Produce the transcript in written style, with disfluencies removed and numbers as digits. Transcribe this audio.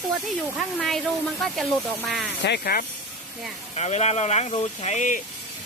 ตัวที่อยู่ข้างในรูมันก็จะหลุดออกมา ใช่ครับ เนี่ย เวลาเราล้างรูใช้